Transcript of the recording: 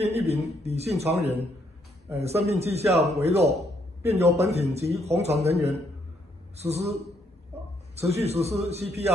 另一名李姓船员，生命迹象微弱，并由本艇及红船人员持续实施 CPR。